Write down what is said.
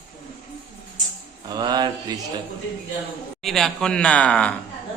আবার ফ্রিজটা রাখুন না।